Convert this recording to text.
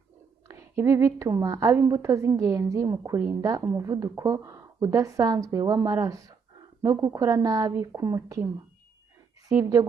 Ibi bituma aba imbuto z'ingenzi mu kurinda umuvuduko udasanzwe w'amaraso no gukora nabi k'umutima. Si ibyo.